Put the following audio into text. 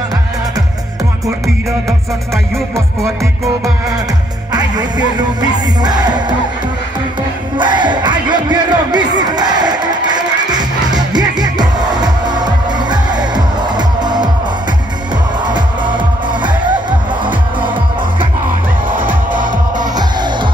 नुवाकोटतिर दर्शन पाइयो पशुपतिको बाँध। आयो तेरो मिस, आयो तेरो मिस।